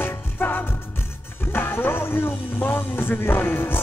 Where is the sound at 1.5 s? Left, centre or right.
Left.